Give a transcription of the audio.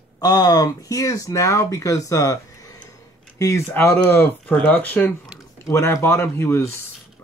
He is now because he's out of production. When I bought him, he was.